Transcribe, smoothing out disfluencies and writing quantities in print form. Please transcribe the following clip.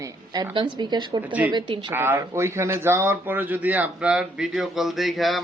Advance বিকাশ করতে হবে 300 টাকা। আর ওইখানে যাওয়ার পরে যদি আপনার ভিডিও কল দেখা।